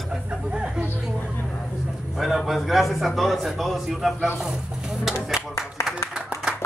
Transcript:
Bueno, pues gracias a todas y a todos y un aplauso por su asistencia.